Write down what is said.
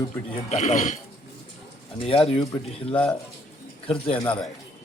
Petition टाकावं आणि या रिव्ह्यू पिटिशनला खर्च येणार आहे.